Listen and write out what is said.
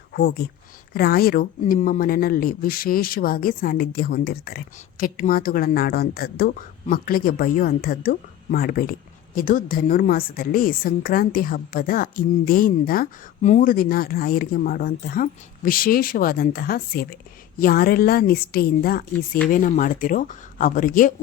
ಹೋಗಿ. ರಾಯರು ನಿಮ್ಮ ಮನೆಯಲ್ಲಿ ವಿಶೇಷವಾಗಿ ಸಾನ್ನಿಧ್ಯ ಹೊಂದಿರ್ತಾರೆ. ಕೆಟ್ಟ ಮಾತುಗಳನ್ನು ಆಡುವಂಥದ್ದು, ಮಕ್ಕಳಿಗೆ ಬೈಯೋ ಅಂಥದ್ದು ಮಾಡಬೇಡಿ. ಇದು ಧನುರ್ಮಾಸದಲ್ಲಿ ಸಂಕ್ರಾಂತಿ ಹಬ್ಬದ ಹಿಂದೆಯಿಂದ 3 ದಿನ ರಾಯರಿಗೆ ಮಾಡುವಂತಹ ವಿಶೇಷವಾದಂತಹ ಸೇವೆ. ಯಾರೆಲ್ಲ ನಿಷ್ಠೆಯಿಂದ ಈ ಸೇವೆನ ಮಾಡ್ತಿರೋ ಅವರಿಗೆ.